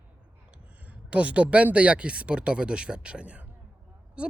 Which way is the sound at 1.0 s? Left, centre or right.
Right.